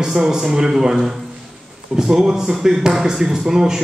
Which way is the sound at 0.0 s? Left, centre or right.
Centre.